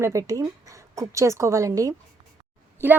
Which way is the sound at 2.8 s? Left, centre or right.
Right.